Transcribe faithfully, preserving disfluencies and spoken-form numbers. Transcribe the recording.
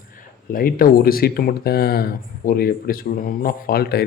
லைட்டாக ஒரு சீட்டு மட்டும் தான் ஒரு எப்படி சொல்லணும்னா ஃபால்ட் ஆயிடுச்சு.